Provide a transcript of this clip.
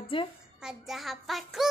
Aja hapaku.